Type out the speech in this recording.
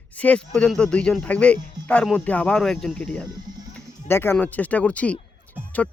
শেষ পর্যন্ত দুইজন থাকবে, তার মধ্যে আবারও একজন কেটে যাবে। দেখানোর চেষ্টা করছি। ছোট্ট।